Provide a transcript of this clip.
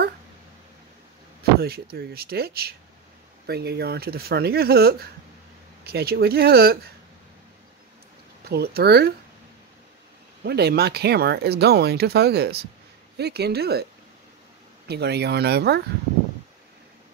Push it through your stitch. Bring your yarn to the front of your hook. Catch it with your hook. Pull it through. One day my camera is going to focus. It can do it. You're going to yarn over.